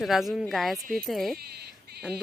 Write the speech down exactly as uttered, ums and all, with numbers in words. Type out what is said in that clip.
तर अजून गायच पित आहे आणि.